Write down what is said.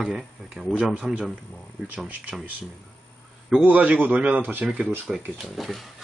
이렇게 5점, 3점, 뭐 1점, 10점 있습니다. 요거 가지고 놀면 더 재밌게 놀 수가 있겠죠. 이렇게.